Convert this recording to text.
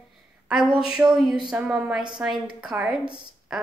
I will show you some of my signed cards.